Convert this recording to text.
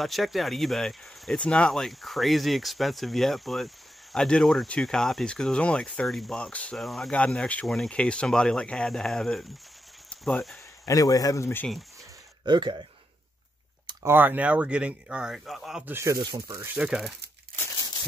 I checked out eBay. It's not like crazy expensive yet, but I did order two copies because it was only like 30 bucks. So I got an extra one in case somebody like had to have it. But anyway, Heaven's Machine. Okay. All right, now we're getting, all right, I'll just show this one first. Okay.